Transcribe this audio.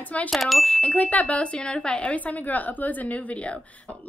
To my channel and click that bell so you're notified every time your girl uploads a new video.